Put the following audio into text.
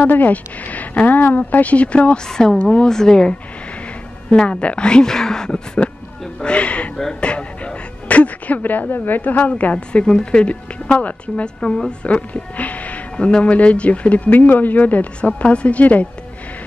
Da viagem. Ah, uma parte de promoção, vamos ver. Nada em promoção. Quebrado, aberto, rasgado. Tudo quebrado, aberto, rasgado, segundo o Felipe. Olha lá, tem mais promoção ali. Vou dar uma olhadinha. O Felipe nem gosta de olhar, ele só passa direto.